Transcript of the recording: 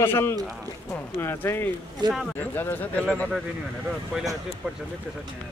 पसल चाहिँ त्यसलाई मात्रै दिने भनेर पहिला चाहिँ परिषदले त्यसरी।